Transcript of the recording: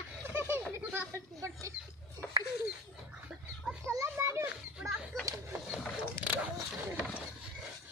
تھلے بہہ جاؤ۔